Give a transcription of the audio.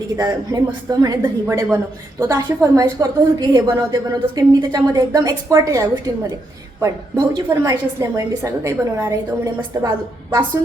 की म्हणे मस्त म्हणे दहीवडे बनव. तो तर अशी फरमाईश करतो की हे बनवते बनवतोस की मी त्याच्यामध्ये एकदम एक्सपर्ट आहे या गोष्टींमध्ये. पण भाऊची फरमाईश असल्यामुळे मी सगळं काही बनवणार आहे. तो म्हणे मस्त बाजू.